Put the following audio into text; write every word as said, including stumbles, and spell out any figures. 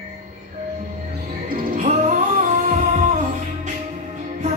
Oh.